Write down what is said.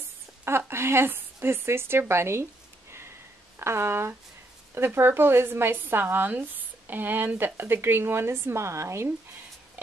Has the sister bunny. The purple is my son's and the green one is mine.